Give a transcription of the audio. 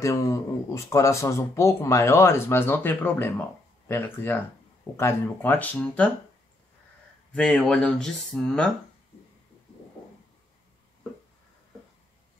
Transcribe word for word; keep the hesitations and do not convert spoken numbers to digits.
Tem um, os corações um pouco maiores, mas não tem problema, ó. Pega aqui já o carimbo com a tinta. Venho olhando de cima.